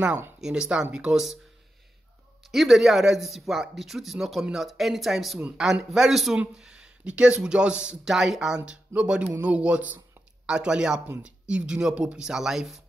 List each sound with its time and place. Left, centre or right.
0.4 s speech: centre
2.5 s speech: centre